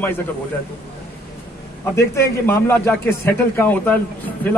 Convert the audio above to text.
अगर हो जाए तो। अब देखते हैं कि मामला जाके सेटल कहाँ होता है।